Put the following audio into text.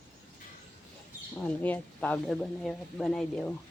અને પાવડર બનાવી દેવો.